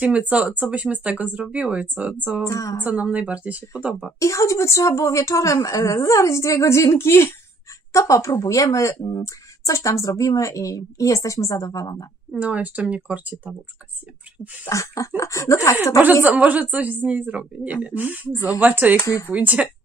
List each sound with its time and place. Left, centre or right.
0.3 s a woman's voice: centre
2.4 s a woman's voice: left
2.8 s a woman's voice: centre
4.2 s a woman's voice: left
12.4 s a woman's voice: centre
14.7 s speech: left
16.3 s a woman's voice: centre